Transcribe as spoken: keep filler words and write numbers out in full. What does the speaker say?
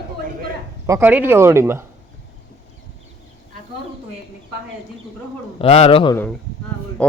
પકડી રહ્યો ઓરડીમાં. આ ઘર હતું એક ને પાસે જીનકું રહોડું. હા, રહોડું. હા.